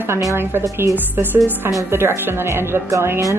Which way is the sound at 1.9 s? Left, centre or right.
Right.